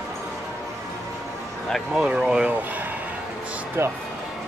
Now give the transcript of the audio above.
Like motor oil stuff.